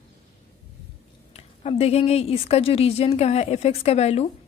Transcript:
अब देखेंगे इसका जो रीजन का है, एफ एक्स का वैल्यू।